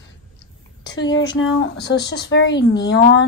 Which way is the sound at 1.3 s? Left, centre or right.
Left.